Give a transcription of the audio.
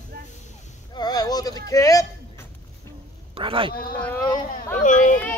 All right, welcome to camp. Bradley. Hello. Hello.